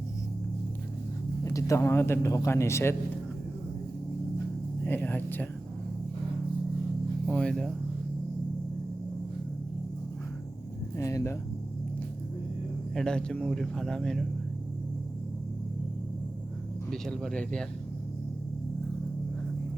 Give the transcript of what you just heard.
এটি তো আমাদের ঢোকা নিষেধ। এই হচ্ছে ওই দা, এই দা, এটা হচ্ছে মুরগির ফার্মের বিশাল বড় এরিয়ার।